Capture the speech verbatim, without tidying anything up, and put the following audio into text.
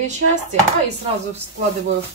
Части, а и сразу складываю.